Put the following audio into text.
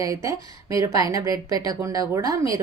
అయితే మీరు పైన బ్రెడ్ పెట్టకుండా కూడా మీరు.